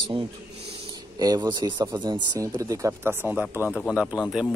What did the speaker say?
Assunto é você estar fazendo sempre decapitação da planta quando a planta é